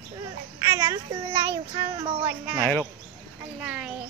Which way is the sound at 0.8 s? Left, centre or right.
Centre.